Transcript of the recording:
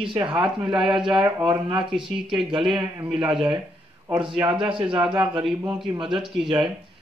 से हाथ मिलाया जाए और ना किसी के गले मिला जाए और ज़्यादा से ज़्यादा गरीबों की मदद की जाए।